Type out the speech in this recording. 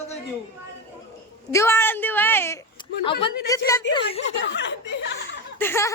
देऊ. देऊ आळंदी वय आपण तिथल्या.